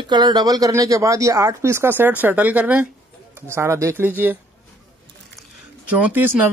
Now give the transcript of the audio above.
Colour double करने के बाद ये 8 पीस का सेट सेटल कर रहे हैं, सारा देख लीजिए। 3490।